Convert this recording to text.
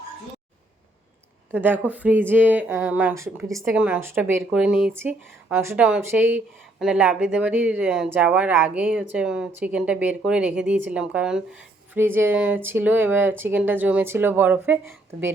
তো দেখো ফ্রিজ থেকে মাংসটা বের করে নিয়েছি। মাংসটা সেই মানে লাবলিদের বাড়ির যাওয়ার আগেই হচ্ছে চিকেনটা বের করে রেখে দিয়েছিলাম, কারণ ফ্রিজে ছিল, এবার চিকেনটা জমেছিল বরফে, তো বের।